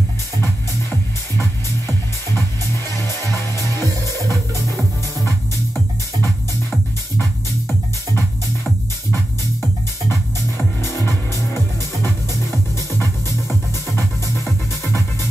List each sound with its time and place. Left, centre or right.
3.3 s music: left
10.8 s music: left